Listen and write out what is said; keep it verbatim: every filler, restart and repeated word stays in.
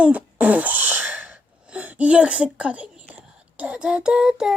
이엑스 카드입니다. 따다다다.